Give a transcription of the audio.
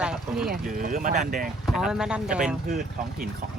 ครับตรงนี้หรือมะดันแดง อ๋อ นะครับ เป็นมะดันแดง จะเป็นพืชท้องถิ่นของ